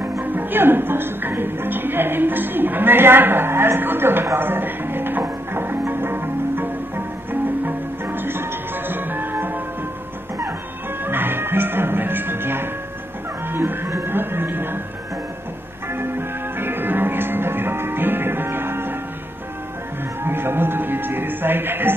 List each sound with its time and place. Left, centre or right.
0.2 s speech: right
7.6 s music: right
11.1 s music: right
15.9 s music: right
20.2 s music: right